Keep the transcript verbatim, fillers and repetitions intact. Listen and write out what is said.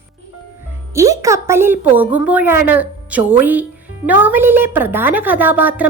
ഈ കപ്പലിൽ പോകുമ്പോഴാണ് ചോയി, നോവലിലെ പ്രധാന കഥാപാത്രം.